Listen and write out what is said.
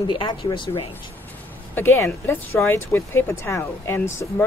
The accuracy range. Again, let's dry it with paper towel and submerge.